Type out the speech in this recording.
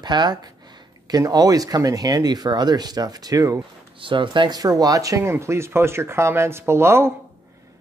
Pack. Can always come in handy for other stuff too. So thanks for watching, and please post your comments below.